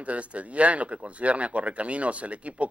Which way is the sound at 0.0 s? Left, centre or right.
Right.